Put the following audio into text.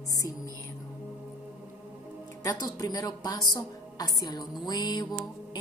sin miedo. Da tus primeros pasos hacia lo nuevo.